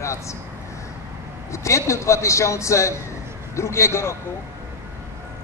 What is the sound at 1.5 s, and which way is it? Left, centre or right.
A man's voice, left.